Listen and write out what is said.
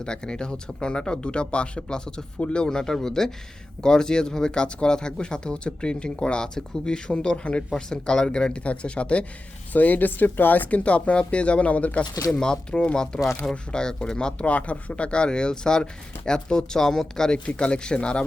দেখেন, এটা হচ্ছে আপনার ওড়নাটা, দুটা পাশে প্লাস হচ্ছে ফুললে ওড়নাটার মধ্যে গর্জিয়াসভাবে কাজ করা থাকবে, সাথে হচ্ছে প্রিন্টিং করা আছে, খুবই সুন্দর, 100% কালার গ্যারান্টি থাকছে সাথে। সো এই ড্রেসটির প্রাইস কিন্তু আপনারা পেয়ে যাবেন আমাদের কাছ থেকে মাত্র মাত্র 1800 টাকা করে, মাত্র 1800 টাকা রেলসার এত চমৎকার একটি কালেকশন। আর